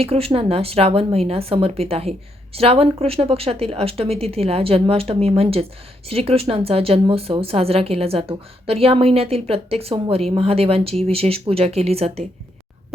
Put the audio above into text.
श्रीकृष्णांना श्रावण महिना समर्पित आहे. श्रावण कृष्ण पक्षातील अष्टमी तिथीला जन्माष्टमी म्हणजेच श्रीकृष्णांचा जन्मोत्सव साजरा केला जातो. तर या महिन्यातील प्रत्येक सोमवारी महादेवांची विशेष पूजा केली जाते.